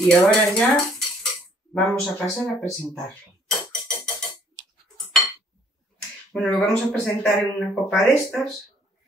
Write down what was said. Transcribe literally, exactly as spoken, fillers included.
Y ahora ya vamos a pasar a presentarlo. Bueno, lo vamos a presentar en una copa de estas.